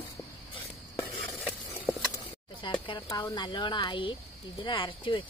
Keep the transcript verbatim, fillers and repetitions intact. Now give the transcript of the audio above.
ശർക്കരപ്പാവ് നല്ലോണം ആയി. ഇതിൽ അരച്ചു വെച്ചു.